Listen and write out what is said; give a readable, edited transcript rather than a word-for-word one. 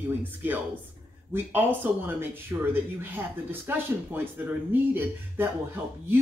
Skills. We also want to make sure that you have the discussion points that are needed that will help you.